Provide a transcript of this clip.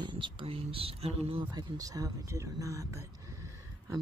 Springs. I don't know if I can salvage it or not, but I'm